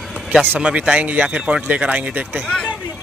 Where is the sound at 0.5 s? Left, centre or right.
Right.